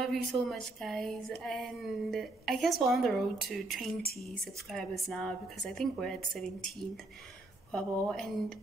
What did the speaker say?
Love you so much, guys, and I guess we're on the road to 20 subscribers now because I think we're at 17. And.